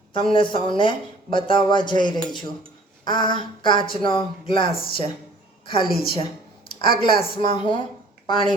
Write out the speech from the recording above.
તમને સૌને બતાવવા જઈ રહી છું. આ કાચનો ગ્લાસ છે, ખાલી છે. આ ગ્લાસમાં હું પાણી.